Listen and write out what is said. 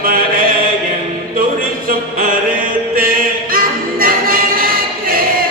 மறையன் துரிசும் அறுத்து.